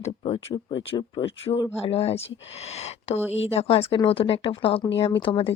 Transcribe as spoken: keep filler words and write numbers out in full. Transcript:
প্রচুর প্রচুর প্রচুর ভালো আছি। তো এই দেখো, আজকে নতুন একটা ভ্লগ নিয়ে আমি তোমাদের।